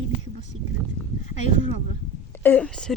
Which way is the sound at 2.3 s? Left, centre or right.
Centre.